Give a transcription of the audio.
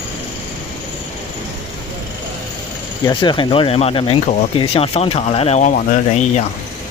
也是很多人嘛，这门口跟像商场来来往往的人一样。